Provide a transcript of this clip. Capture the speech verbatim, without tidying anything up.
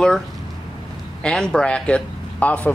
And bracket off of.